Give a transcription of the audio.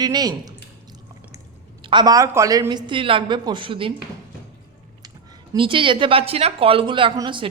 নেই, আবার কলের মিস্ত্রি লাগবে পরশু দিন। নিচে যেতে পারছি না, কলগুলো এখনও সেট।